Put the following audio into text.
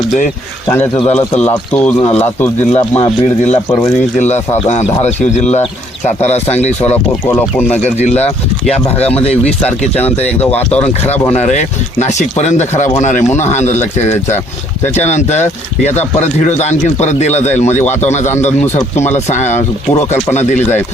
सांगायचं झालं तर लातूर जिल्हा, बीड जिल्हा, परभणी जिल्हा, धाराशिव जिल्हा, सातारा, सांगली, सोलापूर, कोल्हापूर, नगर जिल्हा या भागामध्ये 20 तारखेच्या नंतर एकदा वातावरण खराब होणार आहे, नाशिकपर्यंत खराब होणार आहे, म्हणून हा अंदाज लक्षात घ्यायचा. त्याच्यानंतर याचा परत व्हिडिओ आणखीन परत दिला जाईल, म्हणजे वातावरणाच्या अंदाजानुसार तुम्हाला पूर्वकल्पना दिली जाईल.